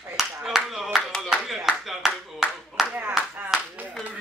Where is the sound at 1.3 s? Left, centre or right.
Centre.